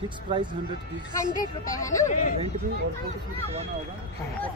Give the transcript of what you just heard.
Fix price 100 rupees. 100 रुपए है ना? रेंट भी और फोटो शूट करवाना होगा।